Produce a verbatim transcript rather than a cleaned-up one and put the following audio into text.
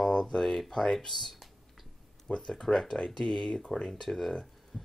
All the pipes with the correct I D according to the